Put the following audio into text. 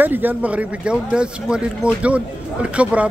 الجالية المغربية والناس موالي المدن الكبرى.